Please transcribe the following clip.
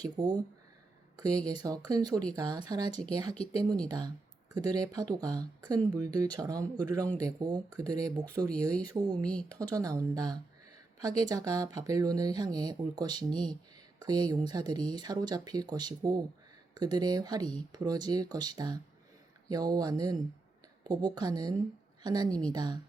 그에게서 큰 소리가 사라지게 하기 때문이다. 그들의 파도가 큰 물들처럼 으르렁대고 그들의 목소리의 소음이 터져 나온다. 파괴자가 바벨론을 향해 올 것이니 그의 용사들이 사로잡힐 것이고 그들의 활이 부러질 것이다. 여호와는 보복하는 하나님이다.